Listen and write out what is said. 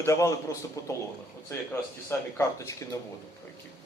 Видавали просто по талонах. Оце якраз ті самі карточки на воду, про які.